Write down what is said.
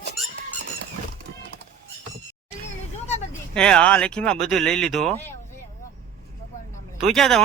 એ હા, લેખીમાં બધું લઈ લીધું હો. તું ક્યાં?